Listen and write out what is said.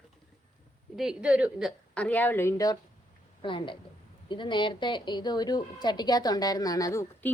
ഇതൊരു ഇത് അറിയാമല്ലോ, ഇൻഡോർ പ്ലാന്റ്. ഇത് നേരത്തെ ഇതൊരു ചട്ടിക്കകത്തുണ്ടായിരുന്നതാണ്. അത്.